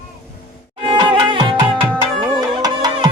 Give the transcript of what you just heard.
(no speech)